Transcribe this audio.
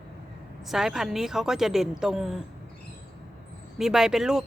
สายพันธุ์นี้เขาก็จะเด่นตรง มีใบเป็นรูป